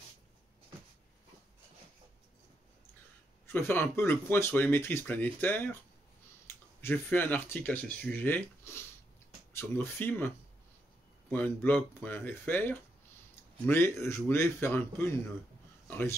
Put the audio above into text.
Je vais faire un peu le point sur les maîtrises planétaires. J'ai fait un article à ce sujet sur nofim.blog.fr, mais je voulais faire un peu un résumé.